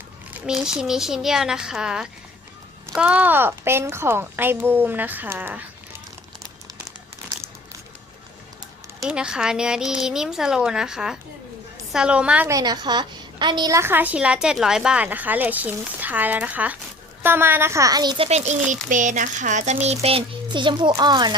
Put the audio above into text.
มีชิ้นนี้ชิ้นเดียวนะคะ ก็เป็นของ iBoom นะคะ นี่นะคะ เนื้อดีนิ่ม slow นะคะ slow มากเลยนะคะ อันนี้ราคาชิ้นละ 700 บาทนะคะ เหลือชิ้นสุดท้ายแล้วนะคะ ต่อมานะคะ อันนี้จะเป็น English Bed นะคะ จะมีเป็นสีชมพูอ่อน